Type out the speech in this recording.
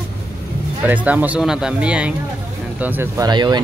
Prestamos una también, entonces para yo venir.